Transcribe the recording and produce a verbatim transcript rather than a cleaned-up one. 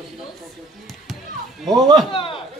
Boa!